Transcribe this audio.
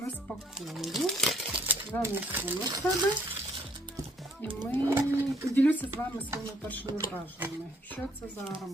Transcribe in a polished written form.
Розпакую, нанесу на себе і ми поділюся з вами своїми першими враженнями. Що це за аромат?